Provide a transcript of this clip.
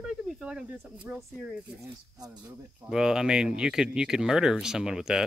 Making me feel like I'm doing something real serious. Your hands out a little bit farther. Well, I mean, you could murder someone with that.